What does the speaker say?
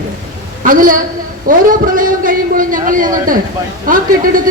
അതില് ഓരോ പ്രളയവും കഴിയുമ്പോഴും ഞങ്ങൾ ചെന്നിട്ട് ആ കെട്ടിടത്തിൽ.